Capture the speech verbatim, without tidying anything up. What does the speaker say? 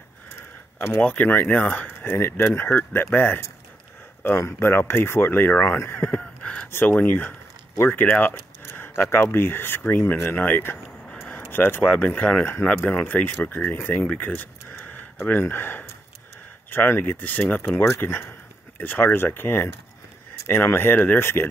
I'm walking right now, and it doesn't hurt that bad. Um, but I'll pay for it later on. So when you work it out, like I'll be screaming tonight. So that's why I've been kinda not been on Facebook or anything, because I've been trying to get this thing up and working as hard as I can, and I'm ahead of their schedule.